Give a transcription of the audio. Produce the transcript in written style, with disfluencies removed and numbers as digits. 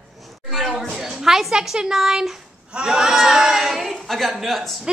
Hi, Section 9. Hi. I got nuts.